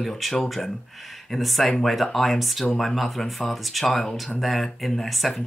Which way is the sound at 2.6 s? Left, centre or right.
Centre.